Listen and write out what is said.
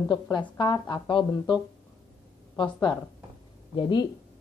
Bentuk flashcard atau bentuk poster. Jadi